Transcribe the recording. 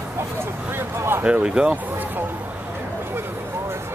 There we go.